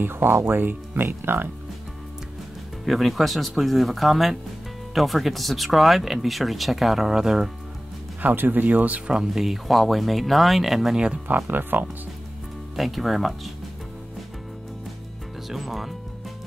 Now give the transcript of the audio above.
Huawei Mate 9. If you have any questions, please leave a comment. Don't forget to subscribe and be sure to check out our other how-to videos from the Huawei Mate 9 and many other popular phones. Thank you very much. Zoom on.